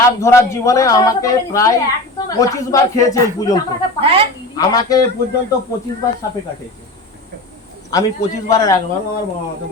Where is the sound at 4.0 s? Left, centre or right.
Right.